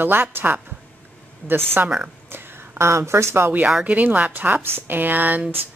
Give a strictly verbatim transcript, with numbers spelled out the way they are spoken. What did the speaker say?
A laptop this summer. Um, first of all, we are getting laptops, and